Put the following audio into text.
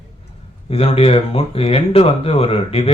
இதனுடைய எண்டு வந்து ஒரு டிபேட்.